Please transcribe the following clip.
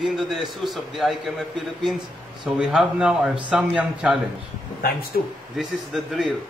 Dindo de Jesus of the IKMF Philippines. So we have now our Samyang Challenge. Times 2. This is the drill.